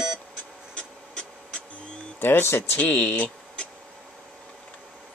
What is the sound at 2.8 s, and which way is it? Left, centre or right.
Speech, left.